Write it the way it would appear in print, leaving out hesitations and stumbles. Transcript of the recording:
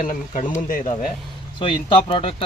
ನಮ್ಮ ಕಣ್ಮುಂದೆ ಇದ್ದಾವೆ. ಸೊ ಇಂಥ ಪ್ರಾಡಕ್ಟ್.